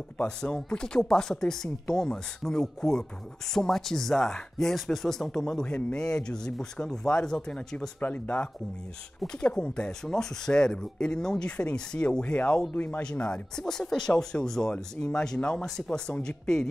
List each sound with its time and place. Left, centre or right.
0.2 s speech: centre
8.0 s speech: left
9.3 s speech: centre
12.7 s speech: left
13.0 s speech: centre